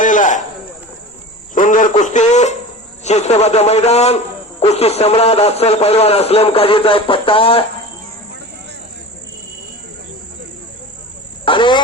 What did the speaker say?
आहे. सुंदर कुस्ती, शिस्तबद्ध मैदान, कुस्ती सम्राट अस्सल पैलवान असलम काजीचा एक पट्टा आहे. आणि.